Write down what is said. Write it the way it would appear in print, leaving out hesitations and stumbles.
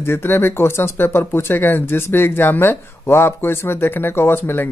जितने भी question paper पूछे गए हैं जिस भी एग्जाम में, वह आपको इसमें देखने को अवश्य मिलेंगे।